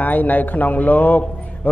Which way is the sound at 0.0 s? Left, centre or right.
Left.